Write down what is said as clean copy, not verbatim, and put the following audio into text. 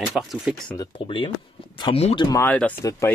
Einfach zu fixen, das Problem. Vermute mal, dass das bei